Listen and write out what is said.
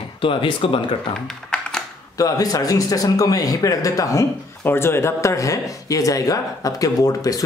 तो अभी इसको बंद करता हूँ। तो अभी चार्जिंग स्टेशन को मैं यहीं पे रख देता हूँ और जो एडाप्टर है ये जाएगा आपके बोर्ड पे।